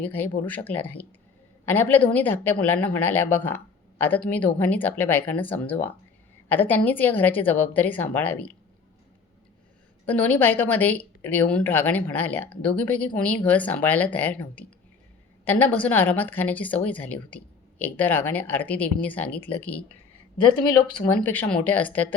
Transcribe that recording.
काही बोलू शकल्या नाहीत आणि आपल्या दोन्ही धाकट्या मुलांना म्हणाल्या, बघा, आता तुम्ही दोघांनीच आपल्या बायकांना समजवा. आता त्यांनीच या घराची जबाबदारी सांभाळावी. पण दोन्ही बायकामध्ये येऊन रागाने म्हणाल्या. दोघींपैकी कोणीही घर सांभाळायला तयार नव्हती. त्यांना बसून आरामात खाण्याची सवय झाली होती. एकदा रागाने आरती देवींनी सांगितलं की जर तुम्ही लोक सुमनपेक्षा मोठे असत्या तर.